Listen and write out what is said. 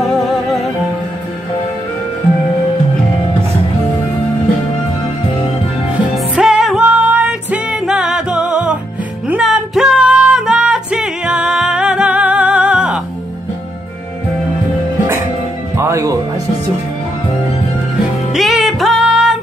세월 지나도 난 변하지 않아. 아, 이거 할 수 있지? 이 밤.